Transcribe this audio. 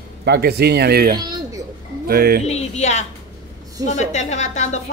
Va que sí, niña Lidia. Sí. Lidia, no me estés levantando.